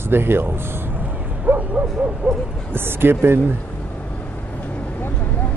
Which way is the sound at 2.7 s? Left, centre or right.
Right.